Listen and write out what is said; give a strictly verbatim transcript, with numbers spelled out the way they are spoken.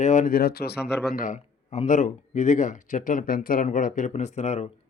పర్యావరణ దినోత్సవం సందర్భంగా అందరూ విధిగా చెట్లను పెంచాలని కూడా పిలుపునిస్తున్నారు.